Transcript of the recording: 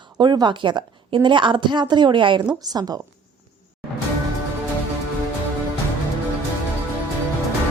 ഒഴിവാക്കിയത്. ഇന്നലെ അർദ്ധരാത്രിയോടെയായിരുന്നു സംഭവം.